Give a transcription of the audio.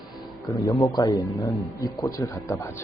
그러면 연못가에 있는 이 꽃을 갖다 바쳐.